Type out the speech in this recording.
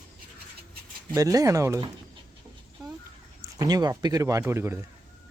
ബെല്ലയാണോ അവള്? കുഞ്ഞു അപ്പിക്കൊരു പാട്ട് പാടി കൊടുത്തേ.